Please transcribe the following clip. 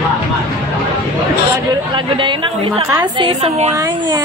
Lagu Dainang. Terima kasih semuanya.